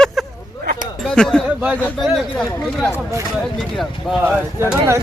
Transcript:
બસ.